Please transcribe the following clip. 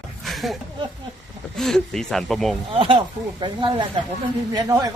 สีสันประมง เออพูดไปงั้นแหละแต่ผมไม่มีเมียน้อย